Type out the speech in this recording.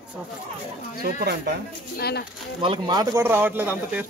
Super అంట. వాళ్ళకి మాట కూడా రావట్లేదు, అంత టేస్ట్.